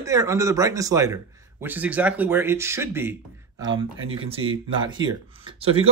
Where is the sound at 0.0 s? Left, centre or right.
Centre.